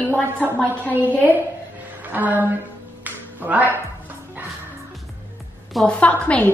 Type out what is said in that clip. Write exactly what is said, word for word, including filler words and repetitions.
Light up my K here. Um, all right. Well, fuck me.